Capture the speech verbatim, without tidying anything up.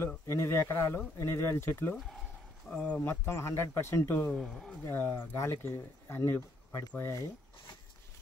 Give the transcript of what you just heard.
ఎనిమిది ఎకరాలు ఎనిమిది వేల చెట్లు మొత్తం హండ్రెడ్ పర్సెంట్ గాలికి అన్నీ పడిపోయాయి.